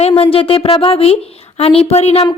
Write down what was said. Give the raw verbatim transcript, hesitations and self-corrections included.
म्हणजे ते प्रभावी आणि परिणाम.